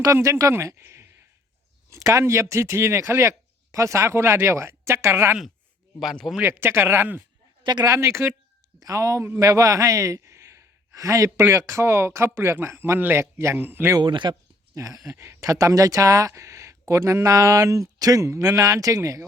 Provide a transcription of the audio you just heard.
ครึ่งจังครึ่งเนี่ย การเหยียบทีๆเนี่ยเขาเรียกภาษาโคราชเรียกว่าจักรันบ้านผมเรียกจักรันจักรันนี่คือ เอาแบบว่าให้เปลือกเข้าเปลือกน่ะ มันแหลกอย่างเร็วนะครับ ถ้าตำช้าๆ กดนานๆชึ่งนานๆชึ่งเนี่ย